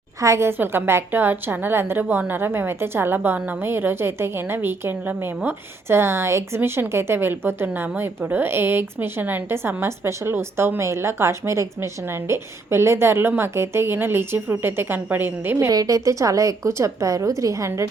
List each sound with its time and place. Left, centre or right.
0.2 s speech: right
15.5 s a woman's voice: right